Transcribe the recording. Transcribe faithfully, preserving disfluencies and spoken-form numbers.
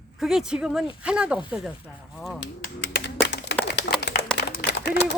그게 지금은 하나도 없어졌어요. 그리고.